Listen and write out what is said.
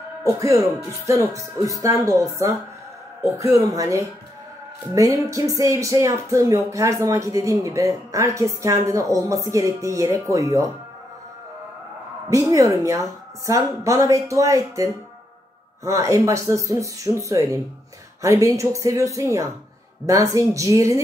Okuyorum. Üstten de olsa okuyorum hani. Benim kimseye bir şey yaptığım yok. Her zamanki dediğim gibi herkes kendini olması gerektiği yere koyuyor. Bilmiyorum ya. Sen bana beddua ettin. Ha, en başta şunu söyleyeyim. Hani beni çok seviyorsun ya. Ben senin ciğerini